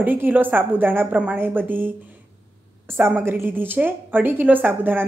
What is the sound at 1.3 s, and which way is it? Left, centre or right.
A woman's voice, right.